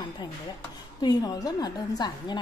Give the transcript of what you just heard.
Hoàn thành đấy ạ. Tuy nó rất là đơn giản như này.